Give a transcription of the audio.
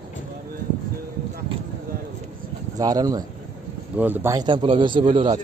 Zarilmi? Bo'ldi. Bankdan pul olib bersa bo'laveradi.